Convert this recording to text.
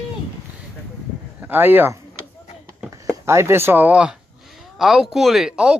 Aí, ó. Aí, pessoal, ó. Ó o cooler, ó o